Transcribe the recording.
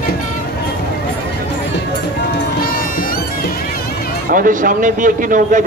আমাদের সামনে দিয়ে একটি নৌকা।